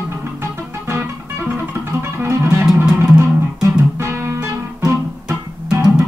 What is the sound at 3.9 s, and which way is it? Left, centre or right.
Music, right.